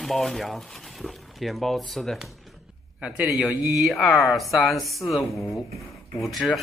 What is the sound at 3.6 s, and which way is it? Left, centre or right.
A man's voice, centre.